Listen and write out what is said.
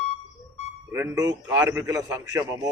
రెండు కార్మికుల సంక్షేమము.